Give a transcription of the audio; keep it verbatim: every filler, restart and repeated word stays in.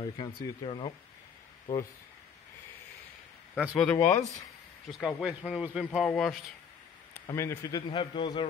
You can't see it there now, but that's what it was. Just got wet when it was being power washed. I mean, if you didn't have those